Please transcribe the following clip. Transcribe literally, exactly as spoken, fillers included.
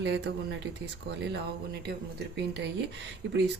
లేతగా ఉన్నట్టు తీసుకోవాలి, లావుగా ఉన్నట్టు ముదిరిపోయింటాయి. ఇప్పుడు.